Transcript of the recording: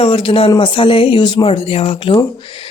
ಅವ್ರದ್ದು ನಾನು ಮಸಾಲೆ ಯೂಸ್ ಮಾಡೋದು ಯಾವಾಗಲೂ.